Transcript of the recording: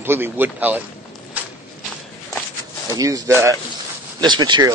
Completely wood pellet. I used this material.